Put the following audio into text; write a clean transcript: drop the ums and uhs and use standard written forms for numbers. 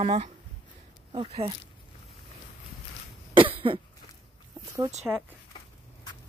Okay. Let's go check.